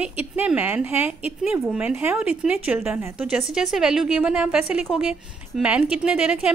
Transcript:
इतने मैन हैं, इतने वुमेन हैं और इतने चिल्ड्रन हैं। तो जैसे जैसे वैल्यू गिवन है आप वैसे लिखोगे। मैन कितने दे रखे हैं?